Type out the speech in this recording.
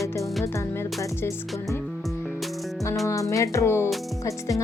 అయితే ఉందో దాని మీద పరిచేసుకొని మనం ఆ మీటరు ఖచ్చితంగా.